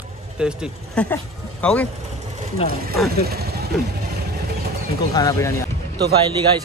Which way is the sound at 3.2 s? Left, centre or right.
Right.